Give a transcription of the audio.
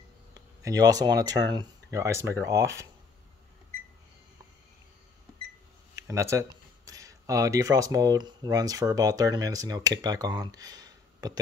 And you also want to turn your ice maker off. And that's it. Defrost mode runs for about 30 minutes and it'll kick back on. But